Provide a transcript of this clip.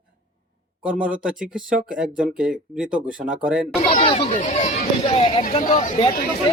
কর্মরত চিকিৎসক একজনকে মৃত ঘোষণা করেন। একজন তো ডেথ হয়ে গেছে।